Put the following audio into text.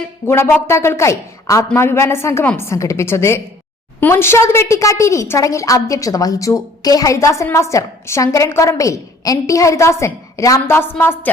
ഗുണഭോക്താക്കൾക്കായി ആത്മാഭിമാന സംഗമം സംഘടിപ്പിച്ചത്. മുൻഷാദ് വെട്ടിക്കാട്ടേരി ചടങ്ങിൽ അധ്യക്ഷത വഹിച്ചു. K Haridasan master, Sankaran Korambayil, NT Haridasan, Ramdas master.